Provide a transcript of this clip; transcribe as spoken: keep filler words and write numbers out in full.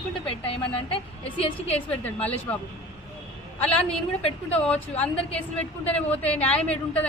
పెట్టుకుంటే పెట్టా. ఏమన్నా అంటే SC ST case పెడతాడు మల్లేష్ బాబు. అలా నేను కూడా పెట్టుకుంటూ పోవచ్చు. అందరు కేసులు పెట్టుకుంటూనే పోతే న్యాయం ఏడు ఉంటుంది?